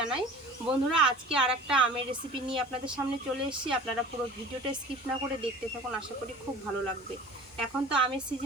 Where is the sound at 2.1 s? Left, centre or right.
Centre.